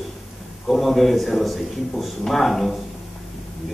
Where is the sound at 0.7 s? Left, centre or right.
Centre.